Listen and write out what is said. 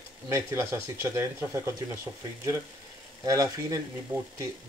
Metti la salsiccia dentro, fai continuare a soffriggere e alla fine li butti.